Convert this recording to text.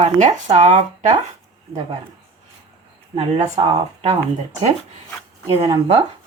பாருங்கள், சாஃப்டாக இந்த பாருங்கள், நல்லா சாஃப்டாக வந்திருக்கு. இதை நம்ம